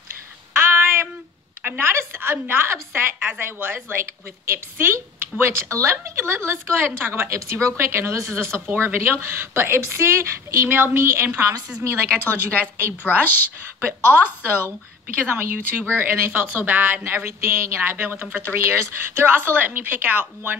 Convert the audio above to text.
I'm not upset as I was like with Ipsy, which let's go ahead and talk about Ipsy real quick. I know this is a Sephora video, but Ipsy emailed me and promises me, like I told you guys, a brush, but also because I'm a YouTuber and they felt so bad and everything, and I've been with them for 3 years, they're also letting me pick out one.